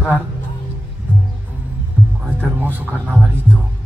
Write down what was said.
Con este hermoso carnavalito.